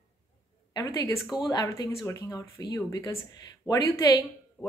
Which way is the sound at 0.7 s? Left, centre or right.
Left.